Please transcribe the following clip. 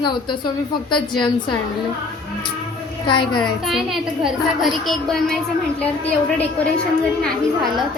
नव्हतं, सो मी फक्त जेम्स आणले. काय करायचं? काय नाही, आता घरच्या घरी केक बनवायचं म्हटल्यावरती एवढं डेकोरेशन जरी नाही झालं.